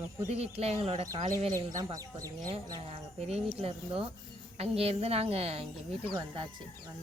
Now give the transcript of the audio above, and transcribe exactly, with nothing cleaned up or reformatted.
புது வீட்டில் எங்களோட காலை வேலைகள் தான் பார்க்க போகிறீங்க. நாங்கள் அங்கே பெரிய வீட்டில் இருந்தோம். அங்கேருந்து நாங்கள் இங்கே வீட்டுக்கு வந்தாச்சு. வந்து.